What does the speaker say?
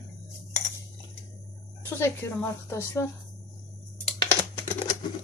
Tuz ekliyorum arkadaşlar.